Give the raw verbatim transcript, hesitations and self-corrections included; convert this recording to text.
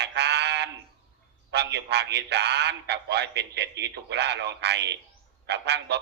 คาร ฟังอยู่ภาคอีสานก็ขอให้เป็นเศรษฐีทุกเวลาลองให้กับฟังบ่